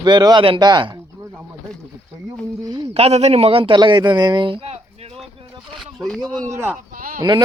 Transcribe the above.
పేరు అదంట. కాదా, నీ మొగం తెల్లగా అవుతుంది ఏమి? ఉండు.